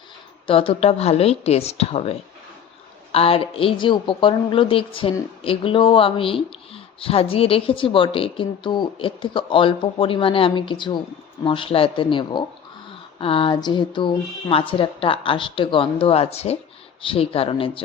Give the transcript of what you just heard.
ততটা ভালোই টেস্ট হবে। আর এই যে উপকরণগুলো দেখছেন, এগুলোও আমি সাজিয়ে রেখেছি বটে, কিন্তু এর থেকে অল্প পরিমাণে আমি কিছু মশলা এতে নেব, যেহেতু মাছের একটা আষ্টে গন্ধ আছে সেই কারণের জন্য।